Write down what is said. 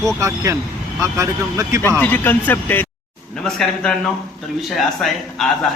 Folk आख्यान हा कार्यक्रम नक्की पहा. त्यांची जी कन्सेप्ट आहे. नमस्कार मित्रांनो, तर विषय असा आहे, आज.